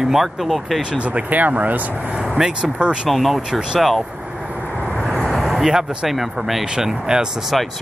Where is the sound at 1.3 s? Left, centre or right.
Right.